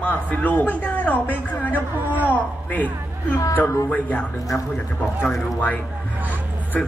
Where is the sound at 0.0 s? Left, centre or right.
Left.